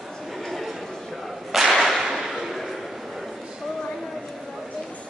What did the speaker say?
Oh, I know.